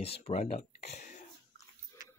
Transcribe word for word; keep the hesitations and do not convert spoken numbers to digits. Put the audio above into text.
Product.